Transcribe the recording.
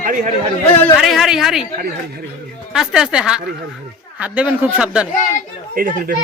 হারি হারি হারি হারি হারি, আস্তে আস্তে হাত দেবেন খুব সাবধানে। এই দেখেন।